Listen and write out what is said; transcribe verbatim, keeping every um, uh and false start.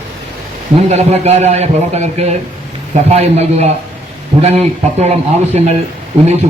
മുൻതലമുറക്കാരായ പ്രവർത്തകർക്ക് സഹായം നൽകുക തുടങ്ങി പത്തോളം ആവശ്യങ്ങൾ ഉന്നയിച്ചു.